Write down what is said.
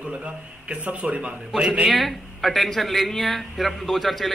को लगा कि सब सॉरी मांग रहे हैं। कुछ नहीं है, अटेंशन लेनी है, फिर अपने दो चार चेले।